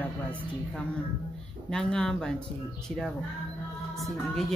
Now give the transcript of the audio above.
Gwaziteekamu n'aŋŋamba nti, "Kirabo, engeri."